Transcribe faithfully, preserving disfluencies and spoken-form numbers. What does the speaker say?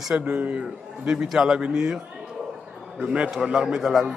C'est d'éviter à l'avenir de mettre l'armée dans la rue.